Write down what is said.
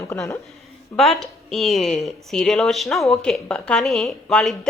అనుకున్నాను. బట్ ఈ సీరియల్ వచ్చినా ఓకే, కానీ వాళ్ళిద్దరు.